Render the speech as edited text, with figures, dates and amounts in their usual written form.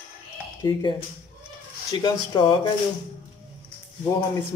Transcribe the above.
ठीक है। Chicken stock है जो, वो हम इसमें।